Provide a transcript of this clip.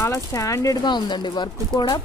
చాలా స్టాండర్డ్గా ఉందండి వర్క్ కూడా.